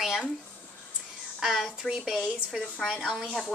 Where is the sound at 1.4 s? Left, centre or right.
Centre.